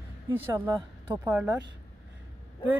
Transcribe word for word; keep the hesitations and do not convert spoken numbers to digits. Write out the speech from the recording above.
İnşallah toparlar. Böyle.